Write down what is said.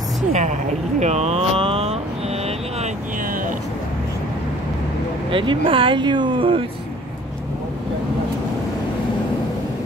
سلام علی ملوس.